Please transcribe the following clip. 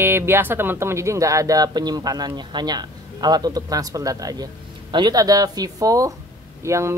Biasa teman-teman, jadi nggak ada penyimpanannya, hanya alat untuk transfer data aja. Lanjut ada Vivo yang.